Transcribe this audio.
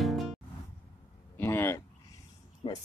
All right. My